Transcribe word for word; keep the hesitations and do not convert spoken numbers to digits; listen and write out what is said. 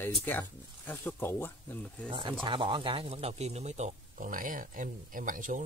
Cái áp, áp suất cũ á nên mình phải đó, anh xả bỏ một cái thì bắt đầu kim nó mới tuột. Còn nãy em em vặn xuống.